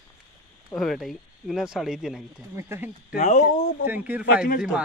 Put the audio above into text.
ও বেটা, ইগুনা ছাড়ি দে না কিতা? না, ও ট্যাঙ্কির পাইপ দি।